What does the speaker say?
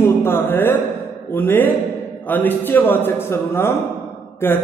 होता है उन्हें अनिश्चयवाचक सर्वनाम कहते।